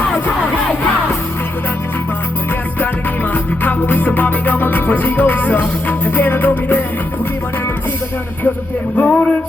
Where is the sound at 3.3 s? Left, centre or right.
Left.